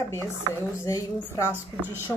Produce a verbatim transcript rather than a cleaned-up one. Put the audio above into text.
Cabeça, eu usei um frasco de shampoo.